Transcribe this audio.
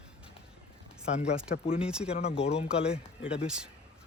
সানগ্লাসটা পরে নিয়েছি, কেননা গরমকালে এটা বেশ।